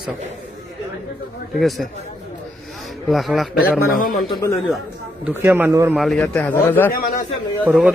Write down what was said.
চাওক, ঠিক আছে, লাখ লাখ টকাৰ মাল। মন্তব্য লৈ লোৱা। দুখীয়া মানুহৰ মাল ইয়াতে হাজাৰ হাজাৰ সৰু।